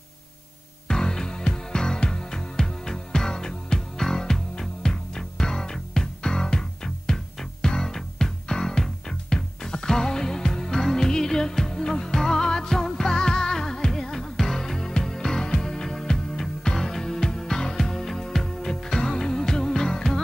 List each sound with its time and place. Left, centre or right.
0.8 s music: centre